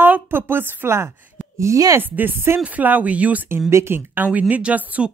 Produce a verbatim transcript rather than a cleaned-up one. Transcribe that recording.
All-purpose flour. Yes, the same flour we use in baking, and we need just two.